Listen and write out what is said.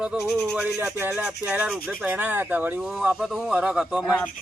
તો હું વળી લ્યા પહેલા પહેલા રૂપે પહેણાયા હતા, વળી હું આપણે તો હું હરખ હતો.